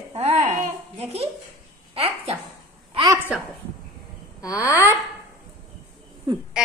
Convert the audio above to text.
হ্যাঁ দেখি, এক চাপ এক চাপ আর।